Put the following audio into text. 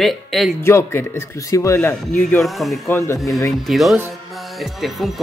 De El Joker, exclusivo de la New York Comic Con 2022. Este Funko.